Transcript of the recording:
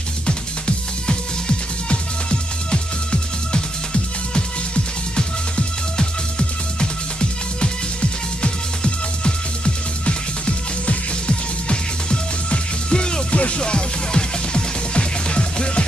Feel the pressure.